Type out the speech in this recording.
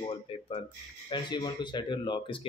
Wallpaper. Friends, you want to set your lock screen.